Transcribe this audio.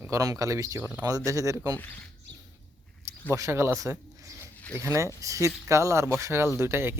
গরমকালে বৃষ্টি পড়ে না। আমাদের দেশে যেরকম বর্ষাকাল আছে, এখানে শীতকাল আর বর্ষাকাল দুইটাই একই।